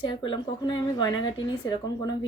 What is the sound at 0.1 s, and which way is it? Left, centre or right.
Speech, centre.